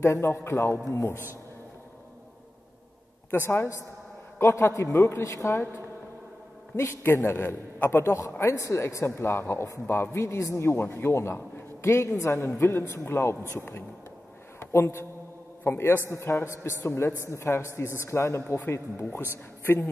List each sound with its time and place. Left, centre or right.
0.0 s a man's voice: left
3.3 s a man's voice: left
6.8 s a man's voice: left
8.3 s a man's voice: left